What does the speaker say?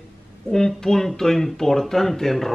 Un punto importante en